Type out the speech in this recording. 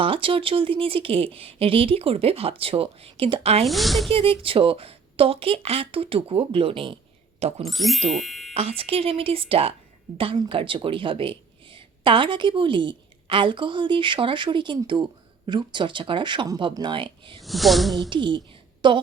বা চটজলদি নিজেকে রেডি করবে ভাবছো, কিন্তু আয়নায় তাকিয়ে দেখছো ত্বকে এতটুকুও গ্লো নেই, তখন কিন্তু আজকের রেমেডিসটা দারুণ কার্যকরী হবে। তার আগে বলি, অ্যালকোহল দিয়ে সরাসরি কিন্তু রূপচর্চা করা সম্ভব নয়, বরং এটি ত্বক।